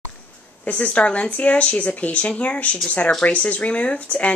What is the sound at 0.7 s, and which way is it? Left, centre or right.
Speech, left.